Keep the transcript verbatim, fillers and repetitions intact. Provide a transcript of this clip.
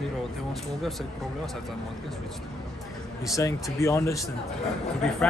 რომ თევანს მოუგებს, ეგ პრობლემას არ წარმოადგენს, ვიცით. He's saying, to be honest and to be frank.